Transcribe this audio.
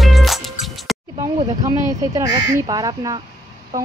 पाँव को देखा, मैं सही तरह रख नहीं पा रहा अपना। पाँव।